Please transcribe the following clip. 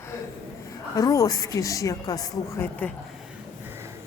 Розкіш яка, слухайте.